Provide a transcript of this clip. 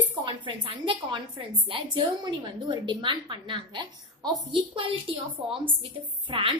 Conference, அந்த கான்ஃபரன்ஸ்ல Germany வந்து ஒரு டிமாண்ட் பண்ணாங்க of equality of arms with France.